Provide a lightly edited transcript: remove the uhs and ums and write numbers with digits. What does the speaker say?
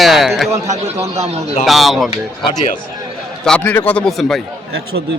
যখন থাকবে তখন দাম হবে। দাম হবে। পার্টি আছে। তো আপনি এটা কত বলছেন ভাই? 102।